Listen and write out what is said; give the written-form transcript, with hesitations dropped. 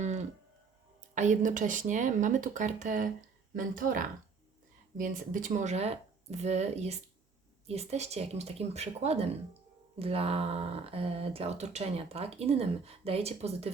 A jednocześnie mamy tu kartę mentora, więc być może Wy jesteście jakimś takim przykładem dla otoczenia, tak? Innym dajecie pozytywny